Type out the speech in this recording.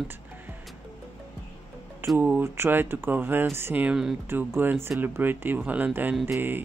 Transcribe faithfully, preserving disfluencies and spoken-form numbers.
To try to convince him to go and celebrate Valentine's Day.